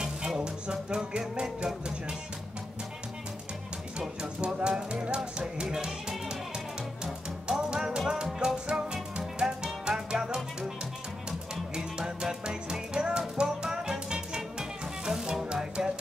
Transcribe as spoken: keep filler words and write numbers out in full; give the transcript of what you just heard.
Hello, Santa, give me Doctor Chess. He's got just what I need, I say yes. All man the world goes wrong, and I've got those blues. He's man that makes me get up on my dancing shoes. The more I get.